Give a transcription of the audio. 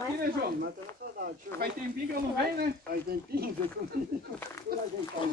Aqui, né, João? Matando a saudade. Faz tempinho que eu não venho, né? Faz tempinho, que eu.